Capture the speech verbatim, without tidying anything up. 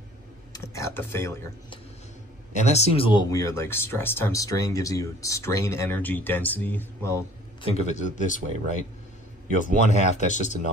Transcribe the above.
at the failure. And that seems a little weird, like stress times strain gives you strain energy density. Well, think of it this way, right? You have one half, that's just a number.